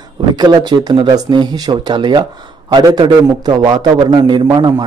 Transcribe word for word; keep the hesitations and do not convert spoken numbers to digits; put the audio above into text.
ವಿಕಲಚೇತನರ ಸ್ನೇಹಿ ಶೌಚಾಲಯ, ಅಡೆತಡೆ ಮುಕ್ತ ವಾತಾವರಣ ನಿರ್ಮಾಣ.